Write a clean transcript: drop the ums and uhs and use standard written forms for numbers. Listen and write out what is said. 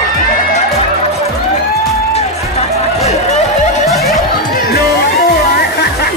Lotto, ah.